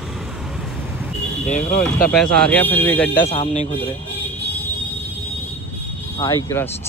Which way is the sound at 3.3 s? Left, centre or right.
Left.